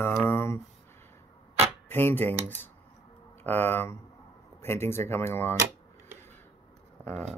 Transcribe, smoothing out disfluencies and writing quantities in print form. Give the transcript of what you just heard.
Paintings. Paintings are coming along.